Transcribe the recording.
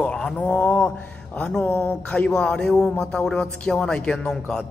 あの会話、あれをまた俺は付き合わないけんのんか。